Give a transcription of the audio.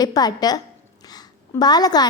കിളിപ്പാട്ട്, ബാലകാണ്ഡം.